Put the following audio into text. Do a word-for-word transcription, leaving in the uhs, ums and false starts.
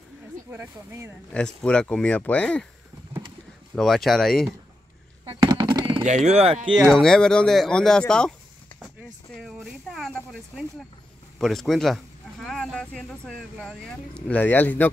Es pura comida. Es pura comida, pues. Lo va a echar ahí. Para que no se... Y ayuda aquí. ¿Y don Ever dónde, dónde ha estado? Este, ahorita anda por Escuintla. Por Escuintla. Ajá, anda haciéndose la diálisis. La diálisis, no.